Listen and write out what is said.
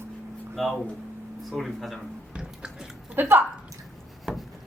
Now 서울림 사장. 됐다.